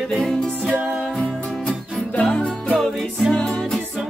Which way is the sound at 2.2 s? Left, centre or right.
Centre.